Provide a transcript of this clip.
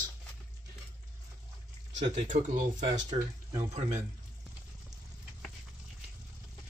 So that they cook a little faster, and we'll put them in.